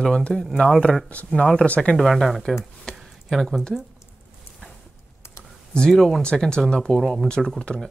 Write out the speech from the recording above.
இதில் வந்து 4.5 செகண்ட் வேண்டாம் எனக்கு வந்து 0.1 செகண்ட்ஸ் இருந்தால் போதும் அப்படின்னு சொல்லிட்டு கொடுத்துருங்க.